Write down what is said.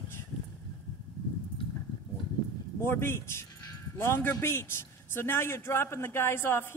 More beach. Longer beach. So now you're dropping the guys off.